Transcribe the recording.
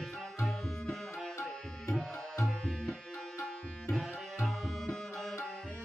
Krishna Krishna, Hare Hare, Hare Rama, Hare.